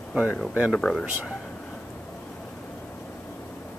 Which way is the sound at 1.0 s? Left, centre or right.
Centre.